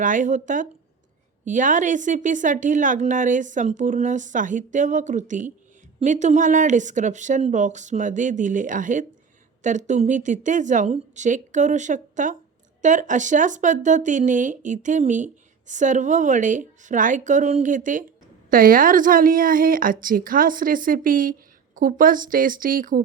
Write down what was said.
Fry होतात. या रेसिपीसाठी लागणारे संपूर्ण साहित्य व कृती मी तुम्हाला डिस्क्रिप्शन बॉक्समध्ये दिले आहेत, तर तुम्ही तिथे जाऊन चेक करू शकता. तर अशाच पद्धतीने इथे मी सर्व वडे फ्राय करून घेते. तयार झाली आहे आजची खास रेसिपी, खूपच टेस्टी, खूप.